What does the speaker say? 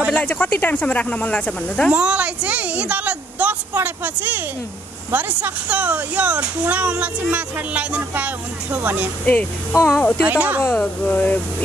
तपाईँलाई चाहिँ कति टाइमसम्म राख्न मन लाग्छ भन्नु त? मलाई चाहिँ यिनीहरूलाई 10 पढेपछि भरे सक्दो यो टुँडा औँला चाहिँ माछाले लगाइदिनु पाए हुन्थ्यो भने। ए अँ, त्यो त अब।